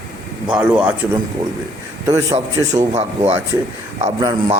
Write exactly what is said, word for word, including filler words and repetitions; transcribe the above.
ভালো আচরণ করবে। তবে সবচেয়ে সৌভাগ্য আছে আপনার মা।